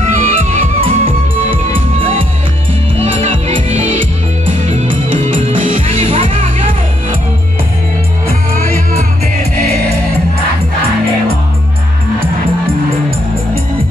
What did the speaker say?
Nyanyi bareng, yo. Kaya ngene.